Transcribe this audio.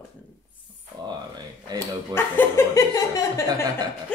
Oh, mate, ain't no boyfriend gonna want this, man.